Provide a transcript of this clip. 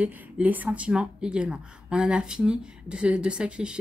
Les sentiments également. On en a fini de sacrifier.